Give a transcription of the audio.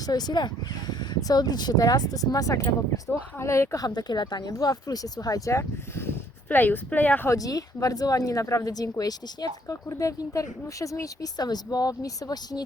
To jest ile? Co odliczy teraz? To jest masakra po prostu, ale ja kocham takie latanie. Była w plusie, słuchajcie. W playu, z playa chodzi. Bardzo ładnie, naprawdę dziękuję ślicznie. Tylko kurde, muszę zmienić miejscowość, bo w miejscowości nie.